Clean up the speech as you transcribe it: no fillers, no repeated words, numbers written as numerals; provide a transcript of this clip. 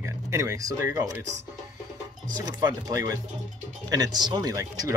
Again. Anyway, so there you go. It's super fun to play with, and it's only like $2.